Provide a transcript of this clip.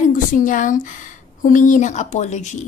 Gusto niyang humingi ng apology.